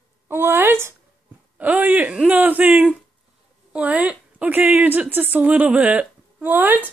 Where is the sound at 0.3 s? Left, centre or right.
Right.